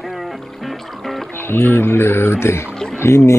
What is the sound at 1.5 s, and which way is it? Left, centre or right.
Speech, left.